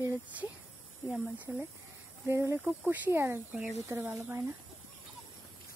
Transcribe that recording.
বেরোচ্ছি। আমার ছেলে বেরোলে খুব খুশি, আর ঘরের ভিতরে ভালো পায় না।